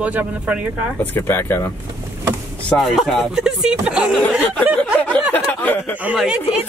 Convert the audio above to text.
Blowjob in the front of your car? Let's get back at him. Sorry, Todd. The seatbelt. I'm like, It's